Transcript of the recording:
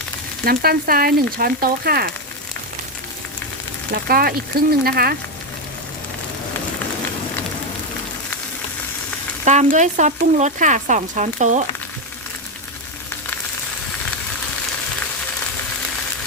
น้ำตาลทราย 1 ช้อนโต๊ะค่ะ แล้วก็อีกครึ่งหนึ่งนะคะ ตามด้วยซอสปรุงรสค่ะ 2 ช้อนโต๊ะ